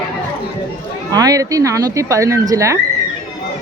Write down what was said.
1415இல்.